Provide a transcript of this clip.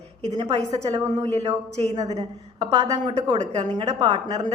ഇതിന് പൈസ ചിലവൊന്നുമില്ലല്ലോ ചെയ്യുന്നതിന്. അപ്പോൾ അതങ്ങോട്ട് കൊടുക്കുക. നിങ്ങളുടെ പാർട്ട്ണറിന്റെ.